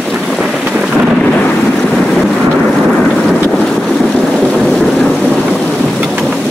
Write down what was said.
(no speech)